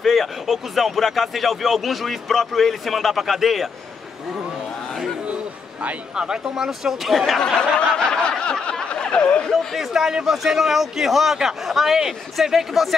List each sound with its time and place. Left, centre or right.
0.0 s speech: centre
6.1 s speech: centre
7.3 s snicker: centre
8.8 s a sound: left
9.8 s speech: centre